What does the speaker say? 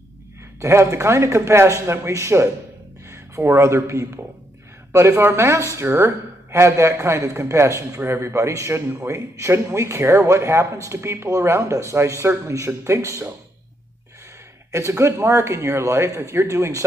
To have the kind of compassion that we should for other people. But if our master had that kind of compassion for everybody, shouldn't we? Shouldn't we care what happens to people around us? I certainly should think so. It's a good mark in your life if you're doing